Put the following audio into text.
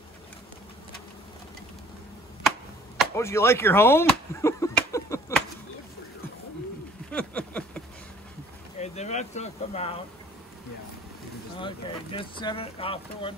Oh, do you like your home? Okay, the rest will come out. Yeah. Okay, just set it off to one.